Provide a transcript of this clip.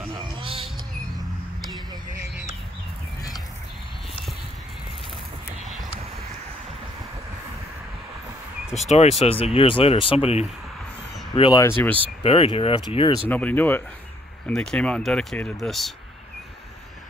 House. The story says that years later somebody realized he was buried here after years and nobody knew it, and they came out and dedicated this.